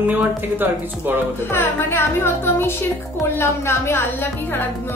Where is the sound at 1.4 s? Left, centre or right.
Left.